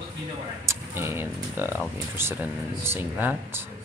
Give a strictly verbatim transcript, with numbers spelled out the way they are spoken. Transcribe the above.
And uh, I'll be interested in seeing that.